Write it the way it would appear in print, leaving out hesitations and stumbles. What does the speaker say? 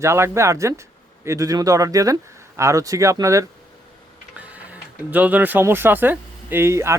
যা লাগবে আর্জেন্ট এই দুদিনের মধ্যে অর্ডার দিয়ে দেন। আর হচ্ছে কি আপনাদের যত ধরনের সমস্যা আছে এই।